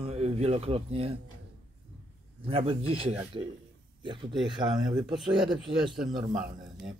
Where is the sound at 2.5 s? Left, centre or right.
Right.